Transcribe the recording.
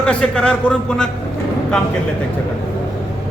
कसे करार करून पुन्हा काम केले त्यांच्याकडे.